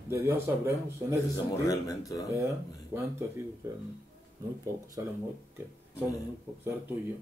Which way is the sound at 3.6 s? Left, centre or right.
Centre.